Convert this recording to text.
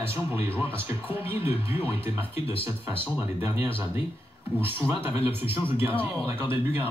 Pour les joueurs, parce que combien de buts ont été marqués de cette façon dans les dernières années, où souvent tu avais de l'obstruction sur le gardien, on accordait le but quand